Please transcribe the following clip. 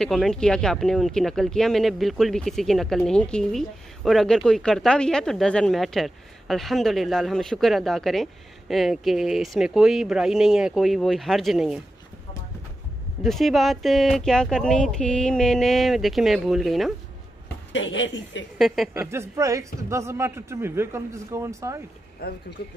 Comment किया कि आपने उनकी नकल किया। मैंने बिल्कुल भी किसी की नकल नहीं की हुई और अगर कोई करता भी है तो डजेंट मैटर। अल्हम्दुलिल्लाह, हम शुक्र अदा करें कि इसमें कोई बुराई नहीं है, कोई वो हर्ज नहीं है। दूसरी बात क्या करनी थी मैंने, देखिए मैं भूल गई ना। If this breaks, it doesn't matter to me. We're gonna just go inside. We can cook.